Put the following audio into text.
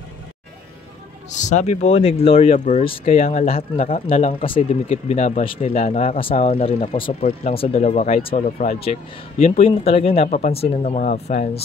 Sabi po ni Gloria Burst, kaya nga lahat na lang kasi dumikit binabash nila. Nakakasawa na rin ako, support lang sa dalawa kahit solo project. Yun po yung talagang napapansin ng mga fans.